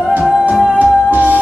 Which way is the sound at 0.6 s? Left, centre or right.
Right.